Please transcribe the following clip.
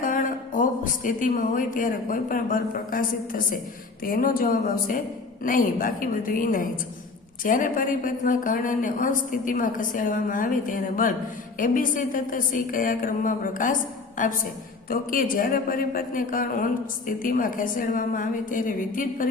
કર્ણ of સ્થિતિમાં હોય ત્યારે કોઈ પણ બલ્બ પ્રકાશિત થશે? તો એનો જવાબ આવશે નહીં, બાકી બધું ઈના જ. જ્યારે પરિપથમાં કર્ણને ઓન સ્થિતિમાં ખસેડવામાં આવે ત્યારે બલ્બ એબીસી તથા સી કયા ક્રમમાં પ્રકાશ આપશે? તો કે જ્યારે પરિપથને કર્ણ ઓન સ્થિતિમાં ખસેડવામાં આવે ત્યારે વિદ્યુત.